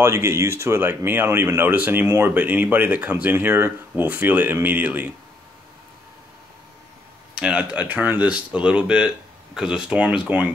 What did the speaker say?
You get used to it. Like me, I don't even notice anymore, but anybody that comes in here will feel it immediately. And I turned this a little bit because the storm is going